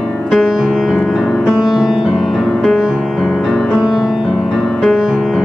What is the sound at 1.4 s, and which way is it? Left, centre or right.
Music, centre.